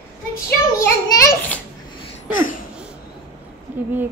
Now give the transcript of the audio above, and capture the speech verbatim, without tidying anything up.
Show me a next. ये भी।